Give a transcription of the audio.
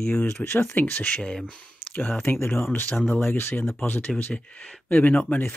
Used, which I think's a shame. I think they don't understand the legacy and the positivity. Maybe not many.